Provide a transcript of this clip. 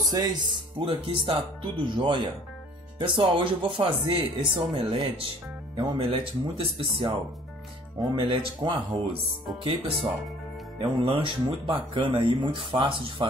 Vocês, por aqui está tudo jóia. Pessoal, hoje eu vou fazer esse omelete. É um omelete muito especial, um omelete com arroz, ok, pessoal? É um lanche muito bacana aí, muito fácil de fazer.